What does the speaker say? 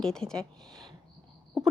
গেঁথে যায়। উপর।